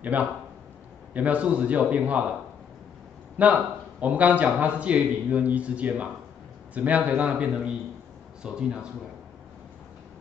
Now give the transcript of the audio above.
有没有？有没有数值就有变化了？那我们刚刚讲它是介于0跟1之间嘛，怎么样可以让它变成1？手机拿出来。